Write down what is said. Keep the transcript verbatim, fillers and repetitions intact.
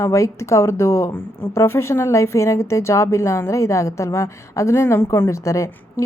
ವೈಯಕ್ತಿಕ ಅವ್ರದ್ದು professional life ಏನಾಗುತ್ತೆ, ಜಾಬ್ ಇಲ್ಲ ಅಂದರೆ ಇದಾಗುತ್ತಲ್ವ, ಅದನ್ನೇ ನಂಬ್ಕೊಂಡಿರ್ತಾರೆ.